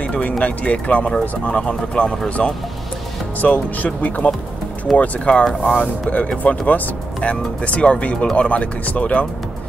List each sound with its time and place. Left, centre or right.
0.0 s music: left
0.4 s speech: left
3.3 s speech: left